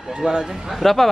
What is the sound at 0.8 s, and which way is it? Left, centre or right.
Speech, centre.